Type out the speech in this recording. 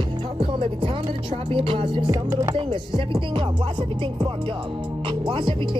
How come every time that I try being positive, some little thing messes everything up? Why is everything fucked up? Why is everything